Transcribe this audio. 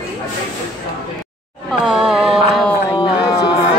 Oh.